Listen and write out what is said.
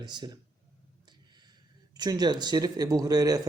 Aleyhisselam. Üçüncü hadis-i şerif Ebu Hureyre.